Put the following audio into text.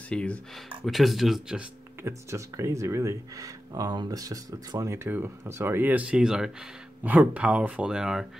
Which is just it's just crazy, really. That's just, it's funny too. So our ESCs are more powerful than our